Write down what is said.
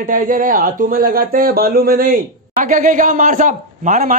Sanitiser है, हाथों में लगाते हैं, बालों में नहीं। आगे कई काम मारसाब, मारे।